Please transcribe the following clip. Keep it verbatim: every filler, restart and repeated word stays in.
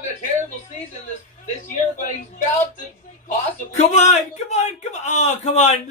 A terrible season this, this year, but he's about to possibly. Come on, come on, come on. Oh, come on.